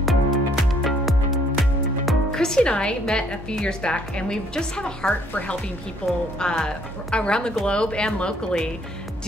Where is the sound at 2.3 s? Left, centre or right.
Centre.